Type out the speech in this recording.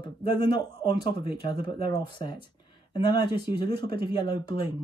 They're not on top of each other, but they're offset. And then I just use a little bit of yellow bling.